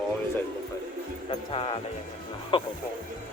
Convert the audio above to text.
อ๋อมีใส่สมุนไพร กัญชาอะไรอย่างเงี้ยชง